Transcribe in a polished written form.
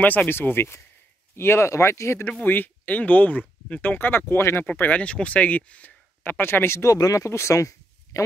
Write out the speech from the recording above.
Começa a absorver. E ela vai te retribuir em dobro. Então cada corte na propriedade a gente consegue tá praticamente dobrando a produção.